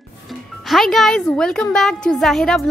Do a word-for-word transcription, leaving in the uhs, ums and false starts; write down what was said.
Hi guys, welcome back to Zahira.